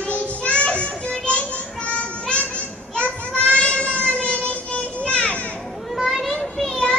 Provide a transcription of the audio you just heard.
Students program F5 start. Good morning, Priya.